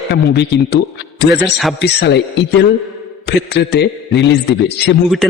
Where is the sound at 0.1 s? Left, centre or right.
Left.